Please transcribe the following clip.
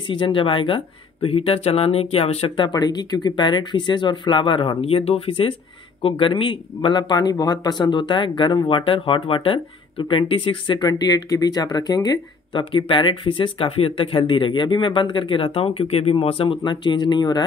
Season जब आएगा तो हीटर चलाने की आवश्यकता पड़ेगी, क्योंकि पैरेट फिशेज और फ्लावर हॉर्न ये दो फिशेज को गर्मी वाला पानी बहुत पसंद होता है, गर्म water, hot water. तो 26 से 28 के बीच आप रखेंगे तो आपकी पैरेट फिशेस काफ़ी हद तक हेल्दी रहेगी। अभी मैं बंद करके रहता हूँ क्योंकि अभी मौसम उतना चेंज नहीं हो रहा है।